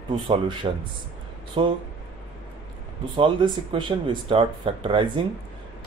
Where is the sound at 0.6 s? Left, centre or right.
Right.